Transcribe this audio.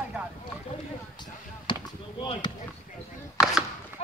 One.